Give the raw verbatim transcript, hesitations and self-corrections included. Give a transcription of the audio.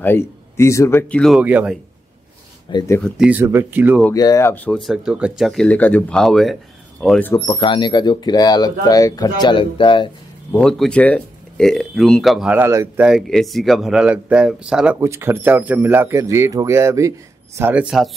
भाई तीस रुपये किलो हो गया भाई। भाई देखो तीस रुपये किलो हो गया है। आप सोच सकते हो कच्चा केले का जो भाव है, और इसको पकाने का जो किराया लगता है, खर्चा लगता है, बहुत कुछ है। ए, रूम का भाड़ा लगता है, एसी का भाड़ा लगता है, सारा कुछ खर्चा वर्चा मिला के रेट हो गया है अभी साढ़े सात।